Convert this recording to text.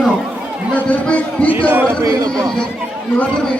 இந்த திருப்பி டீச்சர்.